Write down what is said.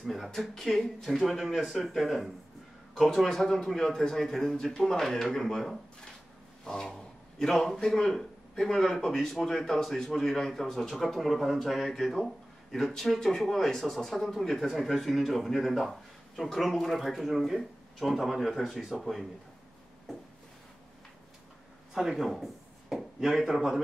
특히 쟁점을 정리했을 때는 거부처분의 사전통지가 대상이 되는지 뿐만 아니라 여기는 뭐예요? 이런 폐기물관리법 25조에 따라서 25조 1항에 따라서 적합통보를 받는 자에게도 이런 침익적 효과가 있어서 사전통지의 대상이 될 수 있는지가 문제된다. 좀 그런 부분을 밝혀주는 게 좋은 답안지가 될 수 있어 보입니다. 산의 경우 이 항에 따라 받으면.